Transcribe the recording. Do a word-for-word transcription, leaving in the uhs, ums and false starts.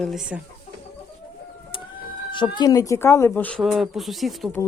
Щоб ті не тікали, бо ж е, по сусідству.